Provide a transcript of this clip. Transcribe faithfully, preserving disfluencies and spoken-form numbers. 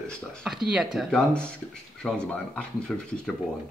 Ist das. Ach, die Jette. Die ganz, schauen Sie mal, achtundfünfzig geboren.